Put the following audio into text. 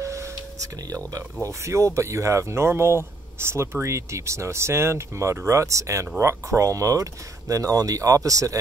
It's going to yell about low fuel, but you have normal, slippery, deep snow sand, mud ruts, and rock crawl mode. Then on the opposite